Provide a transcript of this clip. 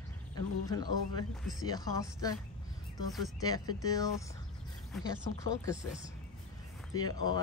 And moving over, you see a hosta. Those was daffodils. We have some crocuses. There are